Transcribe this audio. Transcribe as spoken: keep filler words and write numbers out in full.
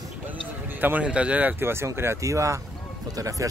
Estamos en el taller de activación creativa, fotografía.